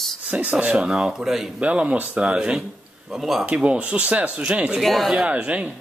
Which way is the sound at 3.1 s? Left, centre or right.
Centre.